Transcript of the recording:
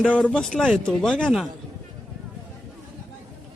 वर बसलाय तो, बघा ना.